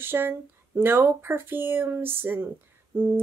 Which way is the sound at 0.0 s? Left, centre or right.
Right.